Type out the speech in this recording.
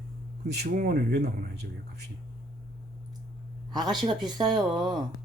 근데 15만 원이 왜 나오나요, 저게 값이? 아가씨가 비싸요.